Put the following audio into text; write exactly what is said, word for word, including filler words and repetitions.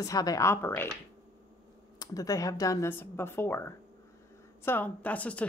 Is how they operate, that they have done this before. So that's just a